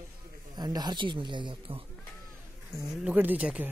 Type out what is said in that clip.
And हर चीज़ मिल जाएगी आपको। Look at the jacket.